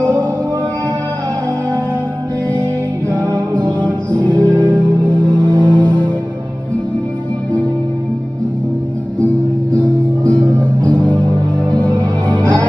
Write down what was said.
I think I want you.